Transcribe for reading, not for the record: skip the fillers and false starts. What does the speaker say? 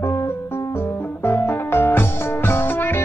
(no speech)